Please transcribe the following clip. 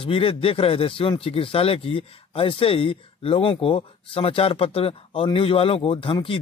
तस्वीरें देख रहे थे शिवम चिकित्सालय की, ऐसे ही लोगों को समाचार पत्र और न्यूज वालों को धमकी।